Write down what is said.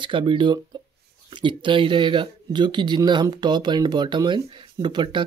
का वीडियो इतना ही रहेगा, जो कि जितना हम top and bottom and dupatta.